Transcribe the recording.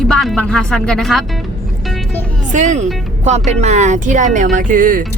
ที่บ้านบังฮาซันกันนะครับ ซึ่งความเป็นมาที่ได้แมวมาคือ